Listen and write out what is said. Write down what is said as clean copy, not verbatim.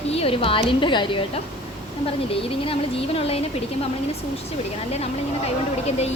ഈ ഒരു വാലിന്റെ കാര്യം കേട്ടോ, ഞാൻ പറഞ്ഞില്ലേ, ഇതിങ്ങനെ നമ്മൾ ജീവനുള്ളതിനെ പിടിക്കുമ്പോൾ നമ്മളിങ്ങനെ സൂക്ഷിച്ച് പിടിക്കണം. അല്ലേ നമ്മളിങ്ങനെ കൈകൊണ്ട് പിടിക്കുന്നത്.